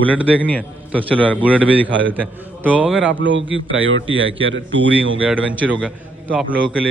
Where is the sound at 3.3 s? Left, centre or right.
Right.